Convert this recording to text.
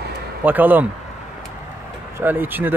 Bakalım. Şöyle içini de